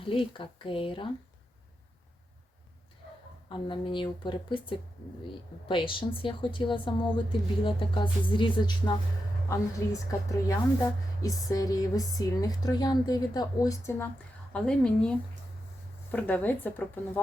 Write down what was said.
Англійка Кейра. Анна мені у переписці Patience я хотіла замовити, біла така зрізочна англійська троянда із серії весільних троянд Девіда Остіна. Але мені продавець запропонував.